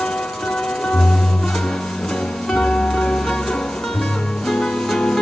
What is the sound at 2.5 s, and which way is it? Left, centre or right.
Music, centre.